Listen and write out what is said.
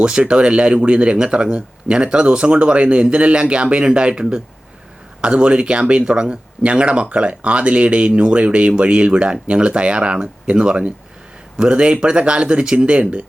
Post ഇട്ടവരെല്ലാവരും കൂടി ഇന്ന് രംഗത്തിറങ്ങ്. ഞാൻ എത്ര ദിവസം കൊണ്ട് പറയുന്നു, എന്തിനെല്ലാം ക്യാമ്പയിൻ ഉണ്ടായിട്ടുണ്ട്. അതുപോലൊരു ക്യാമ്പയിൻ തുടങ്ങ്. ഞങ്ങളുടെ മക്കളെ ആദിലയുടെയും നൂറയുടെയും വഴിയിൽ വിടാൻ ഞങ്ങൾ തയ്യാറാണ് എന്ന് പറഞ്ഞ് വെറുതെ ഇപ്പോഴത്തെ കാലത്തൊരു ചിന്തയുണ്ട്.